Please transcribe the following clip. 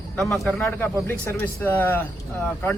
ನಮ್ಮ Karnataka public service.